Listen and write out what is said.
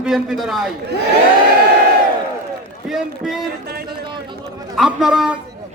বিএনপিতে নাই। বিএনপির আপনারা।